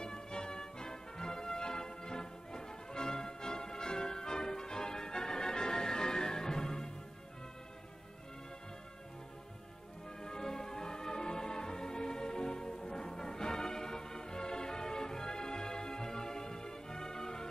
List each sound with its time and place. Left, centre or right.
0.0 s music: centre
10.2 s music: centre